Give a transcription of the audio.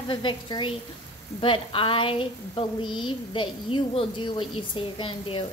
A victory, but I believe that you will do what you say you're going to do.